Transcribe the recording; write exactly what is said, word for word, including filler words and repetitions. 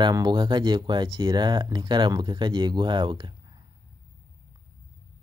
Karambuka kagiye kwakira, ntikarambuke kagiye guhabwa.